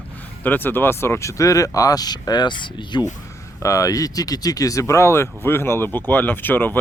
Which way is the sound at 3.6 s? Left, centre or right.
Left.